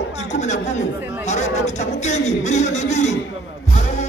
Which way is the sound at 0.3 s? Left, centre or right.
Left.